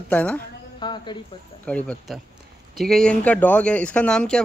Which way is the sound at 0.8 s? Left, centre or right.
Centre.